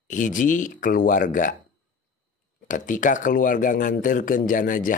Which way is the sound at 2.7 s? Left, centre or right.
Left.